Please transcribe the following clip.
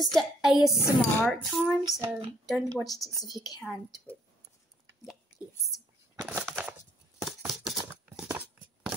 It's the ASMR time, so don't watch this if you can't. Yeah, ASMR.